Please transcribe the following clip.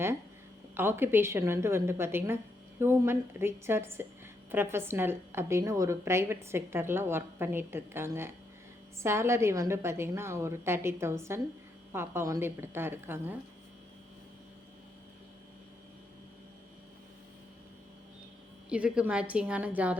Occupation வந்து பார்த்திங்கன்னா human research professional அப்படின்னு ஒரு ப்ரைவேட் செக்டரில் ஒர்க் பண்ணிகிட்ருக்காங்க. சேலரி வந்து பார்த்திங்கன்னா ஒரு 30,000. பாப்பா வந்து இப்படி தான் இருக்காங்க. இதுக்கு மேட்சிங்கான ஜாதகம்.